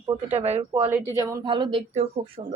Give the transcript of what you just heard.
প্রতিটা ব্যাগের কোয়ালিটি যেমন ভালো, দেখতেও খুব সুন্দর।